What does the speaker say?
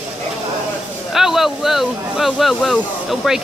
Oh, whoa, whoa, whoa, whoa, whoa. Don't break.